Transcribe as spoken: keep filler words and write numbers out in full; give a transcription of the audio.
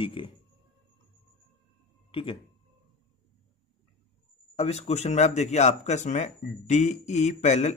के, ठीक है। अब इस क्वेश्चन में आप देखिए आपका इसमें D E parallel.